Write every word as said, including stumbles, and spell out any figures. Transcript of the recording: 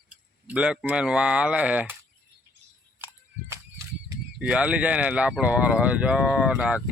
Blackman વા હાલે હે, એ હાલી જાય ને એટલે આપણો વારો હે. જો ને આ.